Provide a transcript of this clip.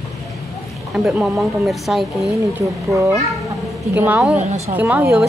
Ambek momong pemirsa iki ning jobo. Iki mau ya.